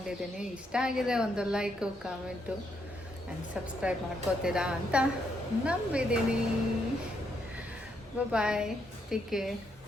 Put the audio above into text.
ಇದ್ದೀನಿ. ಇಷ್ಟ ಆಗಿದೆ ಒಂದು like, comment and subscribe ಮಾಡ್ಕೋತೀರಾ ಅಂತ ನಂಬಿದ್ದೀನಿ. Bye, take care.